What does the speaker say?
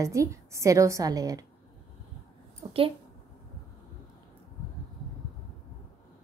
As the serosa layer. Okay.